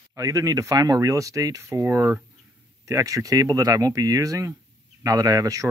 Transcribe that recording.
I either need to find more real estate for the extra cable that I won't be using now that I have a shorter